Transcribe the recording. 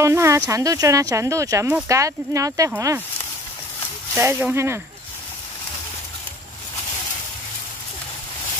Na chán đu cho na chán đu chả mua cá nó tê hỏng nè. Sẽ dùng hết nè.